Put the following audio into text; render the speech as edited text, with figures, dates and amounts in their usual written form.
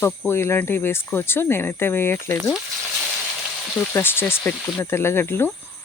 పప్పు ఇలాంటివి వేసుకోవచ్చు. నేనైతే వేయట్లేదు. ఇప్పుడు క్రష్ చేసి పెట్టుకున్న తెల్లగడ్డలు.